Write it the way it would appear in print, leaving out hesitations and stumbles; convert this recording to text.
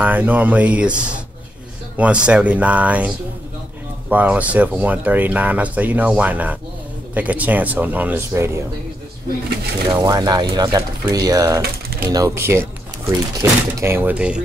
Normally it's $179. Bought on sale for $139. I said, you know, why not? Take a chance on this radio. You know, why not? You know, I got the free, you know, kit, free kit that came with it.